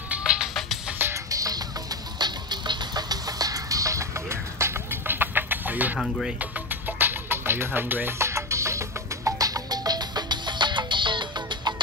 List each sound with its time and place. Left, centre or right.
0.1 s music: centre
0.9 s music: right
1.3 s music: right
2.1 s music: right